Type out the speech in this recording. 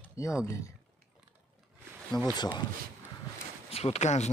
I ogień. No bo co? Spotkałem.